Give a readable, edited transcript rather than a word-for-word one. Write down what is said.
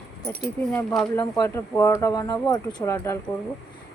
তা টিফিনে ভাবলাম কয়টা পরোটা বানাবো আর একটু ছোলার ডাল করবো।